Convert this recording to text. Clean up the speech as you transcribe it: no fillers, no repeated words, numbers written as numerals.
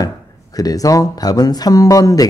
그래서 답은 3번.